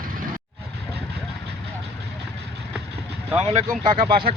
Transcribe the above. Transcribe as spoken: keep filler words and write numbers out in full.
সালাম আলাইকুম কাকা, বাসা।